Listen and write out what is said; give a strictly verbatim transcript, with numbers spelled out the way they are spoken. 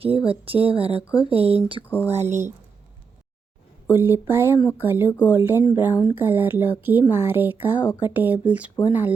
వచ్చే వరకు వేయించుకోవాలి. ఉల్లిపాయ ముక్కలు గోల్డెన్ బ్రౌన్ కలర్లోకి మారాక ఒక టేబుల్ స్పూన్ అల్లం.